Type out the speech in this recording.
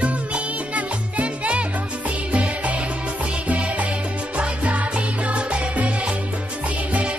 Ilumina mi sendero. Si me ven, voy camino de Belén. Si me